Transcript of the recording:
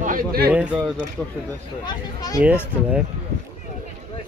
Jeste. Do 160. Jeste, lepo.